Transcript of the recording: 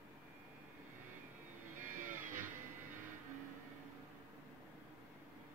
(no speech)